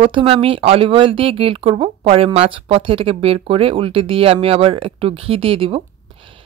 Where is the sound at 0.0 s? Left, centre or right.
Right.